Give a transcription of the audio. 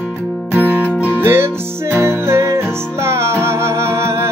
He lived a sinless life.